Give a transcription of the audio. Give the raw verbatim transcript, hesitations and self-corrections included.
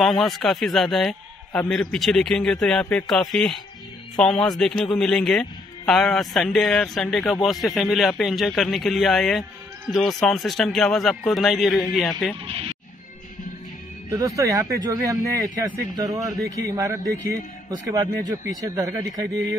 Farm house काफ़ी ज़्यादा है। आप मेरे पीछे देखेंगे तो यहाँ पे काफ़ी फार्म हाउस देखने को मिलेंगे। और आज संडे है, संडे का बहुत से फैमिली यहाँ पे एंजॉय करने के लिए आए हैं। जो साउंड सिस्टम की आवाज़ आपको सुनाई दे रही होगी यहाँ पे। तो दोस्तों यहाँ पे जो भी हमने ऐतिहासिक धरोहर देखी, इमारत देखी, उसके बाद में जो पीछे दरगाह दिखाई दे रही है।